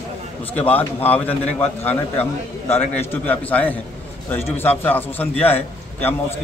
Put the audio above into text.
उसके बाद वहाँ आवेदन देने के बाद थाने पे हम direct SDOP office आए हैं, तो SDOP साहब से आश्वासन दिया है कि हम उसकी।